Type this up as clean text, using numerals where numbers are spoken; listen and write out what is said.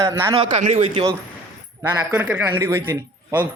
ನಾನು ಅಕ್ಕ ಅಂಗಡಿಗೆ ಹೋಯ್ತೀವಿ, ಹೋಗು. ನಾನು ಅಕ್ಕನ ಕರ್ಕೊಂಡು ಅಂಗಡಿಗೆ ಹೋಯ್ತೀನಿ, ಹೋಗು.